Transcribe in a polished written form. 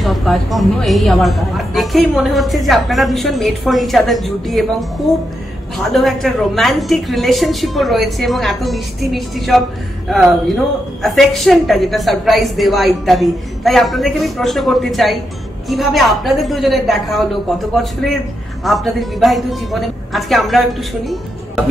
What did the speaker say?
সব কাজকর্ম, এই আমার কাজ। আর দেখেই মনে হচ্ছে যে আপনারা ভীষণ made for each other জুটি এবং খুব ভালো একটা রোমান্টিক রিলেশনশিপও রয়েছে এবং এত মিষ্টি মিষ্টি সব অ্যাফেকশনটা, যেটা সারপ্রাইজ দেওয়া ইত্যাদি। তাই আপনাদেরকে আমি প্রশ্ন করতে চাই, কিভাবে আপনাদের দুজনের দেখা হলো, কত বছরের আপনাদের বিবাহিত জীবনে, আজকে আমরা একটু শুনি।